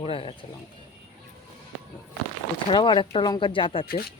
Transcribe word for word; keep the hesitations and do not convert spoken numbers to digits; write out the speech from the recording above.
ভরে গেছে লঙ্কা। এছাড়াও আর একটা লঙ্কার জাত আছে।